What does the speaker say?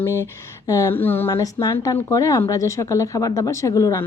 আমি মানে স্নান টান করে আমরা যে সকালে খাবার দাবার সেগুলো রান্না।